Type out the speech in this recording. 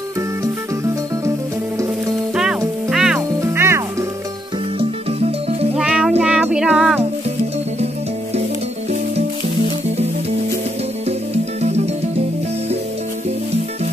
อ้าว อ้าว อ้าว ยาวยาวพี่น้อง